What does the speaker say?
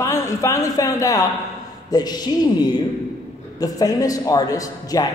He finally found out that she knew the famous artist Jack.